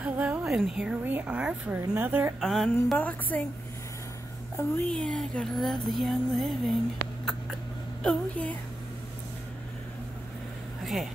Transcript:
Hello, and here we are for another unboxing. Oh yeah, gotta love the Young Living. Oh yeah. Okay.